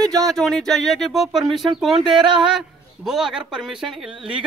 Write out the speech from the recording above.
जांच होनी चाहिए कि वो परमिशन कौन दे रहा है। वो अगर परमिशन लीगल।